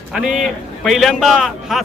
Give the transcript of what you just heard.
आणि पहिल्यांदा हा.